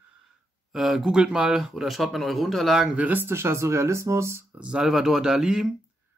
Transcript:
Googelt mal oder schaut mal in eure Unterlagen. Veristischer Surrealismus, Salvador Dali.